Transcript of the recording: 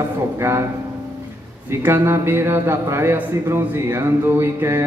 Afogar. Fica na beira da praia se bronzeando e quer.